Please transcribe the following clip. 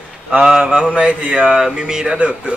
Và hôm nay thì Mimi đã được tự.